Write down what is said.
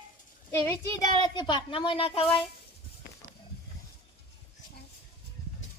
એવી ચી દાળ હતી ભાતનામાં ના ખવાય.